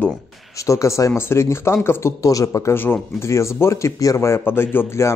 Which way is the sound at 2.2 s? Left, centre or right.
Left.